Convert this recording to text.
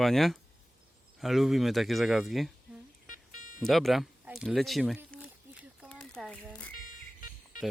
Nie? A lubimy takie zagadki. Dobra, lecimy. Niech pisze w komentarzach.